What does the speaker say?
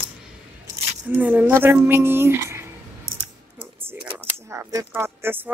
And then another mini. Let's see what else they have. They've got this one.